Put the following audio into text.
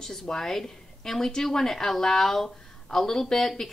Inches wide, and we do want to allow a little bit.